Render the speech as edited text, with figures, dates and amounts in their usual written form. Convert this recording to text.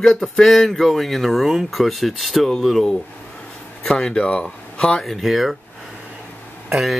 Got the fan going in the room because it's still a little kind of hot in here. And